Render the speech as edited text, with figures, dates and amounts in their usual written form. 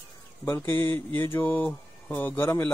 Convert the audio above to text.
बल्कि ये जो गर्म।